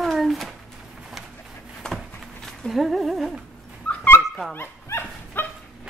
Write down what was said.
On. There's Comet.